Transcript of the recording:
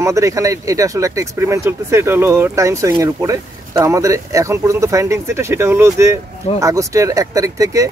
আমাদের এখানে এটা আসলে একটা এক্সপেরিমেন্ট চলতেছে, এটা হলো টাইম সোয়িং এর উপরে। তা আমাদের এখন পর্যন্ত ফাইন্ডিংস যেটা, সেটা হলো যে আগস্টের 1 তারিখ থেকে।